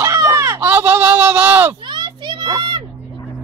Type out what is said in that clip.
Auf, auf, auf, auf, auf! Los, Simon!